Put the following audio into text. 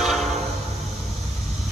(no speech)